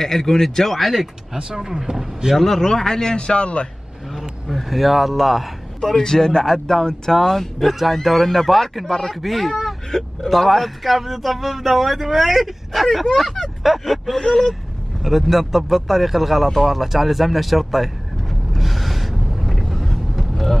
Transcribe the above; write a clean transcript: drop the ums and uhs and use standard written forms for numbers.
يعلقون الجو عليك. هسه نروح. يلا نروح عليه ان شاء الله. يا رب. يا الله. جينا على ال downtown، بس جاي ندور لنا park نبرك بيه. طبعا كان يطببنا one way، طريق واحد بالغلط. ردنا نطب بالطريق الغلط والله، كان لزمنا الشرطة.